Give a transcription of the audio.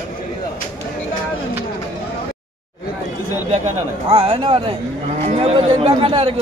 ആ അതന്നെ പറഞ്ഞേ.